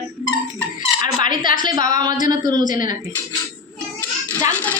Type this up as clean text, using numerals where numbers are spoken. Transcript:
আর বাড়িতে আসলে বাবা আমার জন্য তরমুজ এনে রাখে। জানতো।